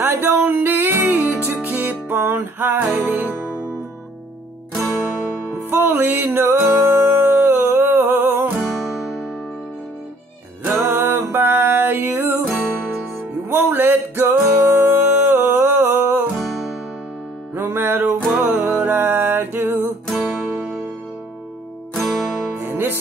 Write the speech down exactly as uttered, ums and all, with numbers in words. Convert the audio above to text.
I don't need to keep on hiding. I'm fully known and loved by you. You won't let go, no matter what I do. And it's